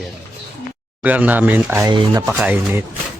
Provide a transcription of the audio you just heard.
Lugar namin ay napakainit.